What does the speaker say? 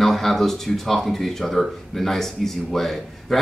Now have those two talking to each other in a nice, easy way. They're